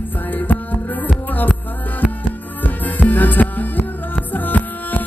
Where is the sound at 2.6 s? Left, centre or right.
Left.